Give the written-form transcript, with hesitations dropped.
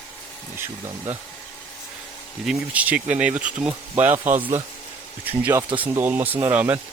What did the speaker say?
Yine şuradan da. Dediğim gibi çiçek ve meyve tutumu bayağı fazla. 3. haftasında olmasına rağmen.